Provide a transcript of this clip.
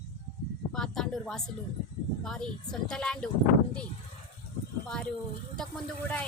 పాతాండూరు వాసులు వారి సొంత ల్యాండ్ ఉంది. వారు ఇంతకుముందు కూడా.